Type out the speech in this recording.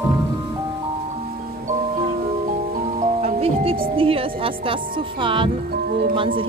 Am wichtigsten hier ist erst das zu fahren, wo man sich